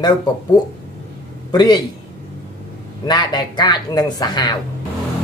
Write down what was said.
នៅពពួកព្រាយណាដែលកាចនិងសាហាវ។